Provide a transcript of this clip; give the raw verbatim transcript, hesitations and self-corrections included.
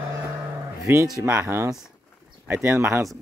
vinte marrãs. Aí tem as marrãs.